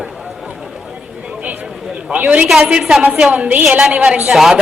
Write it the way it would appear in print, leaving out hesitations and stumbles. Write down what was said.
Uric acid సమస్య ఉంది, ఎలా నివారించాలి?